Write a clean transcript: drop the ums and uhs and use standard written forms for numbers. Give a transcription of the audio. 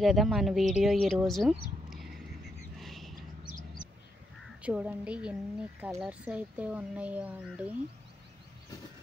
కదా మన వీడియో ఈరోజు. చూడండి ఎన్ని కలర్స్ అయితే ఉన్నాయో అండి.